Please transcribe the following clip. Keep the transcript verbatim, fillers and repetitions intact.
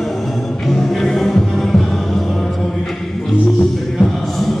Que fue condenada para morir por sus pecados.